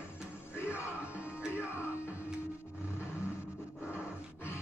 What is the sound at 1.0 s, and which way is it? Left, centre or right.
Music, centre.